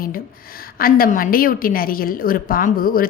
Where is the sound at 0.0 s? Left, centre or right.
Left.